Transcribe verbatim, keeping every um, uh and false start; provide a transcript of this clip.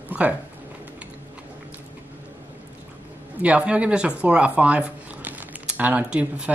Okay. Yeah, I think I'll give this a four out of five, and I do prefer